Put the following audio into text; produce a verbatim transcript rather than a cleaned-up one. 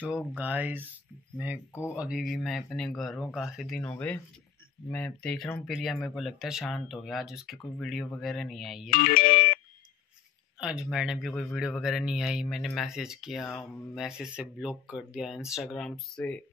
तो गाइस मेरे को अभी भी मैं अपने घर हूँ, काफ़ी दिन हो गए। मैं देख रहा हूँ प्रिया मेरे को लगता है शांत हो गया, आज उसकी कोई वीडियो वगैरह नहीं आई है। आज मैडम की कोई वीडियो वगैरह नहीं आई। मैंने मैसेज किया, मैसेज से ब्लॉक कर दिया, इंस्टाग्राम से।